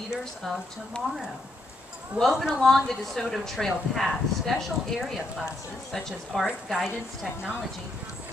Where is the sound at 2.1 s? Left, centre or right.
Centre.